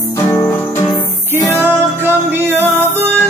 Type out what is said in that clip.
Que ha cambiado el